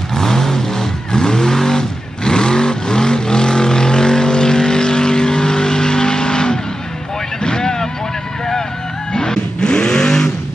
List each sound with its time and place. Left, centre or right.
0.1 s vehicle: centre
9.1 s vehicle: left